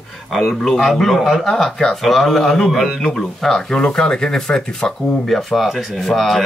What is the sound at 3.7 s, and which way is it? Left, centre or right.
Speech, centre.